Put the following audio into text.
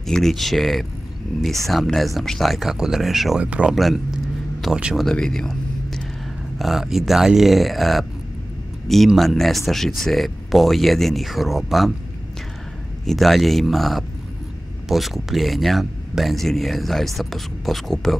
Ili će, ni sam ne znam šta i kako da reše ovaj problem, to ćemo da vidimo. I dalje ima nestašice pojedinih roba, i dalje ima poskupljenja, benzin je zaista poskupeo.